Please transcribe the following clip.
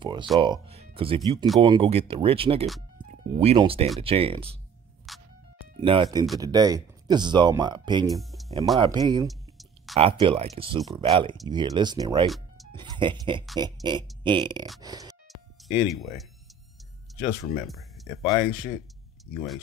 For us all. Because if you can go and go get the rich nigga, we don't stand a chance. Now, at the end of the day, this is all my opinion. In my opinion, I feel like it's super valid. You here listening, right? Anyway, just remember, if I ain't shit, you ain't.